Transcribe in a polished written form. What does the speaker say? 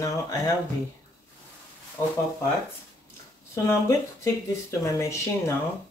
Now I have the upper part. So now I'm going to take this to my machine now.